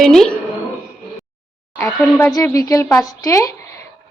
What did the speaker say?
এখন বাজে বিকেল 5টে।